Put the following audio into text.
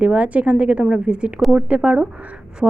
দেওয়া আছে, এখান থেকে তোমরা ভিজিট করতে পারো।